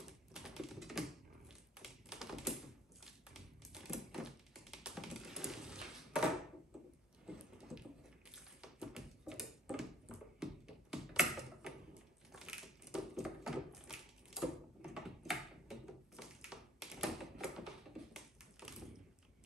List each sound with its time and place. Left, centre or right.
0.3 s typing: centre
1.5 s tap: centre
7.2 s a sound: centre
13.7 s typing: centre
18.1 s tap: centre